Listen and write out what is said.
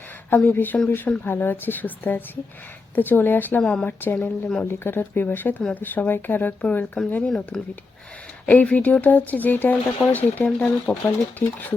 আমি ভীষণ ভীষণ ভালো আছি, সুস্থ আছি। তো চলে আসলাম আমার চ্যানেল মল্লিকার বিবাসে। তোমাদের সবাইকে আরও একবার welcome জানিয়ে নতুন ভিডিও। এই ভিডিওটা হচ্ছে যেই টাইমটা করো সেই টাইমটা আমি প্রপারলি ঠিক।